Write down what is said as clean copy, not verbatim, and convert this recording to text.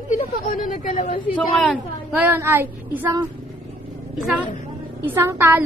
Pinapako na nagkalaman si So ngayon ay isang talo.